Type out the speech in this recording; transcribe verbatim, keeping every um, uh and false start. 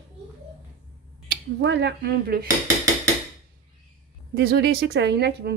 Voilà mon bleu. Désolée, je sais que ça y en a qui vont